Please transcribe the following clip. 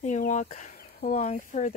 You walk along further.